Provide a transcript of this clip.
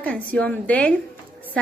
Canción del